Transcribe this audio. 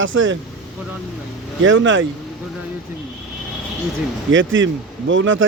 আছে? কেউ নাই, এতিম, বউ না।